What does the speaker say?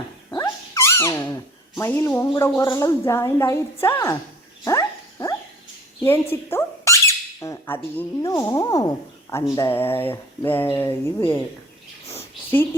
மயில் உங்கூட ஓரளவு ஜாயிண்ட் ஆயிடுச்சா? ஏன் சித்து? அது இன்னும் அந்த இது சீட்டி.